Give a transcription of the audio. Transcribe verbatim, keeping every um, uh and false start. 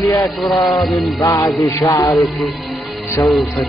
يا ترى من بعد شعرك سوف؟